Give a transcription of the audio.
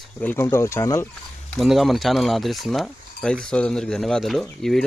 Welcome to our channel. ముందుగా మన ఛానల్ని ఆదరిస్తున్న రైతు సోదరులందరికీ ధన్యవాదాలు. ఈ వీడియో.